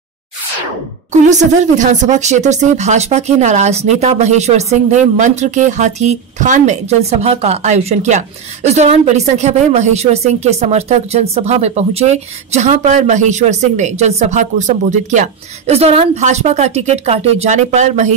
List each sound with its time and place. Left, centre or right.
1.3 s speech: right